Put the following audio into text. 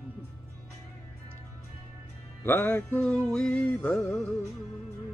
Like the weaver.